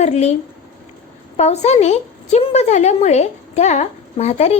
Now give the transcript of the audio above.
भरली. पावसाने चिंब झाल्यामुळे त्या म्हातारी.